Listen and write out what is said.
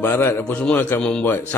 Barat apa semua akan membuat.